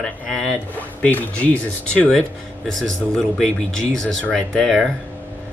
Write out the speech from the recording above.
Going to add baby Jesus to it. This is the little baby Jesus right there.